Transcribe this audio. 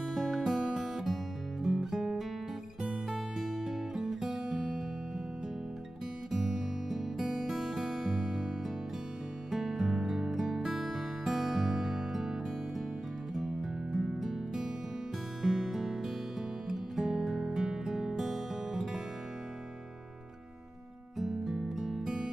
(no speech)